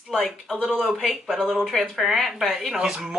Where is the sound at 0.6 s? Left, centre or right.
Centre.